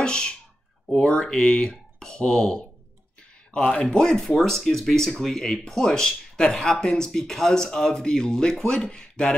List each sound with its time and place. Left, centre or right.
0.0 s speech: centre